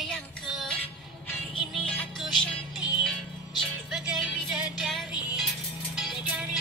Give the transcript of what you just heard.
Sayangku, hari ini aku cantik, cantik bagai bidadari, bidadari.